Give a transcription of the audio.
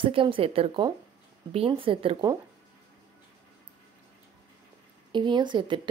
Capsicum சேர்த்துருக்கோம், beans சேர்த்துருக்கோம். இதையும் சேர்த்துட்டு.